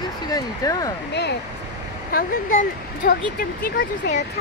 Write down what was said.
시간이죠? 네. 방금 전 저기 좀 찍어주세요.